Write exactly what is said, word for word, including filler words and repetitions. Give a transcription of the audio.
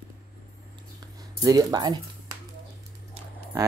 Dây điện bãi này. Đấy.